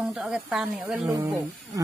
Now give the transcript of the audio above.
Tu ore Tani, ore Lubuk.